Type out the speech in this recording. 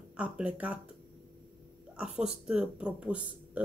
A plecat, a fost propus.